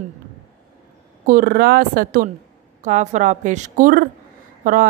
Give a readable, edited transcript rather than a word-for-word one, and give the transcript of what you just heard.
कुर्रासतुन, काफ रा पेश कुर, रा।